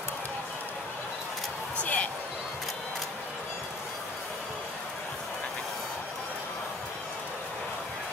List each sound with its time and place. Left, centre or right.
1.8 s music: left